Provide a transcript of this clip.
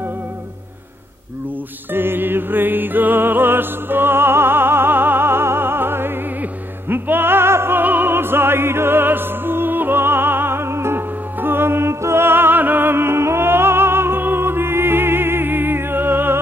L'ocell rei de l'espai va pels aires volant, cantant amb melodia.